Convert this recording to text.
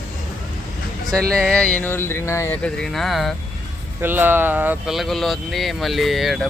సర్లే ఎన్ని ఊర్లు తిరిగినా ఎక్కడ తిరిగినా పిల్లగొల్లు అవుతుంది మళ్ళీ.